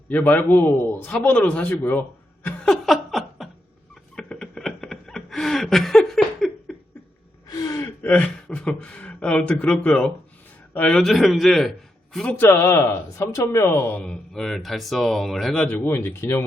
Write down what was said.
얘 말고 4번으로 사시고요. 예, 뭐, 아무튼 그렇고요. 요즘 이제 구독자 3,000명을 달성을 해가지고 이제 기념.